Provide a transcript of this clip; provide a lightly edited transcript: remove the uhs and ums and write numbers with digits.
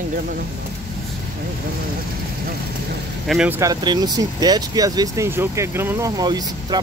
Grama normal. É mesmo, os caras treinam no sintético e às vezes tem jogo que é grama normal. Isso.